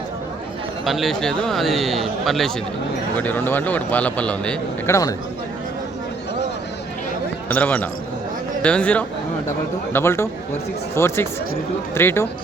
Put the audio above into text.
పనులు వేసలేదు, అది పనులు వేసింది. ఒకటి రెండు వంటలు, ఒకటి పాల పళ్ళ ఉంది. ఎక్కడ మనది? చంద్రబండ. 70 22 22 46 46 32. 32.